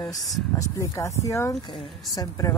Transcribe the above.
A explicación que sempre.